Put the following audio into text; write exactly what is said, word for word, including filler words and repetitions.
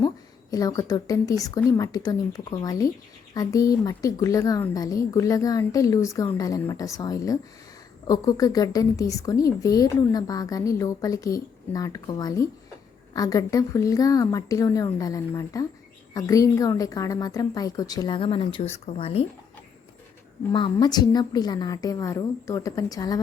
ఇలా ఒక తొట్టెని తీసుకొని మట్టితో నింపుకోవాలి. అది మట్టి గుల్లగా ఉండాలి. గుల్లగా అంటే లూజ్గా ఉండాలన్నమాట సాయిల్. ఒక్కొక్క గడ్డని తీసుకొని వేర్లు ఉన్న భాగాన్ని లోపలికి నాటుకోవాలి. ఆ గడ్డ ఫుల్గా మట్టిలోనే ఉండాలన్నమాట. ఆ గ్రీన్గా ఉండే కాడ మాత్రం పైకి వచ్చేలాగా మనం చూసుకోవాలి. మా అమ్మ చిన్నప్పుడు ఇలా నాటేవారు. తోట పని చాలా.